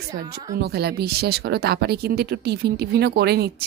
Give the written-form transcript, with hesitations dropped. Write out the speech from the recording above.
Expert উনো খেলা, বিশ্বাস করো। তারপরে কিন্তু একটু টিফিনও করে নিচ্ছি।